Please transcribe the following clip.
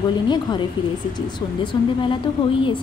নিয়ে ঘরে ফিরে এসেছি। সন্ধেবেলা তো হয়েই এসেছে।